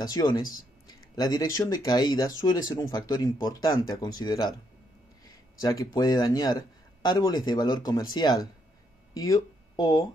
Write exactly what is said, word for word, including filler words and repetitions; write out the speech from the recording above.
La dirección de caída suele ser un factor importante a considerar, ya que puede dañar árboles de valor comercial y o.